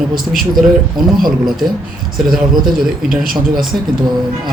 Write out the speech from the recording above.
প্রযুক্তি বিশ্ববিদ্যালয়ের অন্য হলগুলোতে, ছেলেদের হলগুলোতে যদি ইন্টারনেট সংযোগ আছে, কিন্তু।